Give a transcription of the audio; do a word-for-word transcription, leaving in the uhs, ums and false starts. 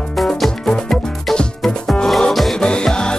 Oh, baby, I